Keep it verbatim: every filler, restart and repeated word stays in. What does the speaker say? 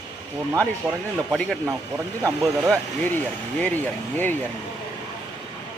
ஒரு நாளைக்கு குறைஞ்சது இந்த படிக்கட்டு நான் குறைஞ்சது ஐம்பது தடவை ஏறி இறங்கி ஏறி இறங்கி ஏறி இறங்கி.